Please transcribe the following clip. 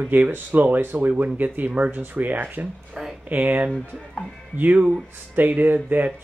We gave it slowly so we wouldn't get the emergence reaction. Right. And you stated that